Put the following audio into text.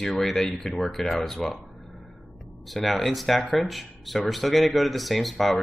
Way that you could work it out as well. So now in StatCrunch, so we're still going to go to the same spot. We're